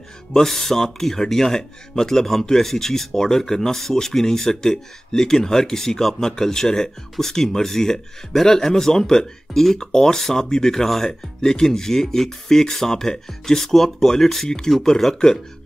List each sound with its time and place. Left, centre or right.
0.3 s speech: centre